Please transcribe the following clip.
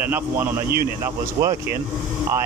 Another one on a unit that was working. I